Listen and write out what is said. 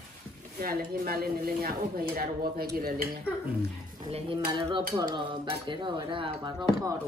လဲၤဟံးမါလၢန့ၣ်လၢညါ အိၣ်ဖဲယဒၣ်တဝီဖဲယလၢလၢညါ, လဲၤဟံးမါလၢရီၣ်ဖီၣ်လီၤ ဘၣ်ကဲထီၣ်ဝဲဒၣ်ပှၤရီၣ်ဖီၣ်တ